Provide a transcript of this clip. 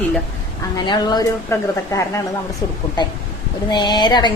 അങ്ങനെയുള്ള ഒരു പ്രകൃതക്കാരനാണ് നമ്മുടെ സുടുക്കുട്ടൻ. ഒരു നേരെ അടങ്ങി.